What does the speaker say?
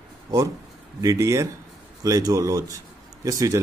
और डिडियर फ्लेजोलोज ये स्विट्जरलैंड।